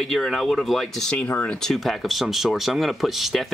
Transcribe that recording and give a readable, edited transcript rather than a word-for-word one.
Figure, and I would have liked to seen her in a 2-pack of some sort. So I'm going to put Stephanie